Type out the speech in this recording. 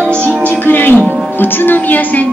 新宿ライン宇都宮線。